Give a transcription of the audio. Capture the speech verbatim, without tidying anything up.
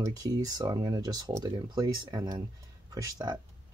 The keys, so I'm gonna just hold it in place and then push that.